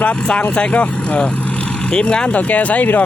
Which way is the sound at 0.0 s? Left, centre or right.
Left.